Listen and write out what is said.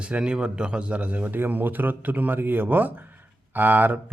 শ্ৰেণীবদ্ধ সজ্জাত আছে। গতিকে মুঠ ৰোধটো তোমাৰ কি হ'ব? আৰ।